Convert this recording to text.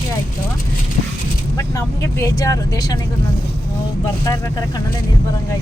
ಆಯಿತು. ಬಟ್ ನಮಗೆ ಬೇಜಾರು, ದೇಶನಿಗೂ ನನಗೂ ಬರ್ತಾ ಇರ್ಬೇಕಾದ್ರೆ ಕಣ್ಣಲ್ಲೇ ನೀರು ಬರಂಗಾಯ್ತು.